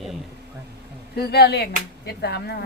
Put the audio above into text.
ถือแล้วเลขนะ73นะ